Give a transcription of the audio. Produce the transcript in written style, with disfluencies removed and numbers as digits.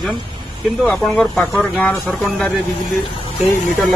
କିନ୍ତୁ ଆପଣଙ୍କର ପାଖର ଗାଁର ସରକଣ୍ଡାରେ ବିଜୁଳି ସେଇ ମିଟର।